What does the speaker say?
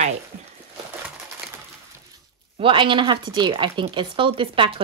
Right. What I'm going to have to do, I think, is fold this back